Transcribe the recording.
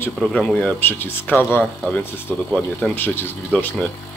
Programuję przycisk kawa, a więc jest to dokładnie ten przycisk widoczny.